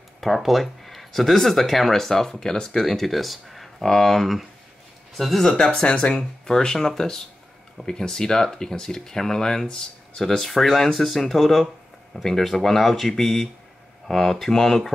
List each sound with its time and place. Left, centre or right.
0.2 s speech: centre
5.7 s speech: left
6.1 s speech: centre